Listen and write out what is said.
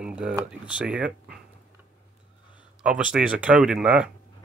And you can see here, obviously there's a code in there.